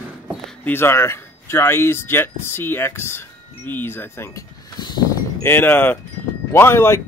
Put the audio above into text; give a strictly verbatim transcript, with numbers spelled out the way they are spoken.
These are Dri-Eaz Jet C X Vs, I think. And uh, why I like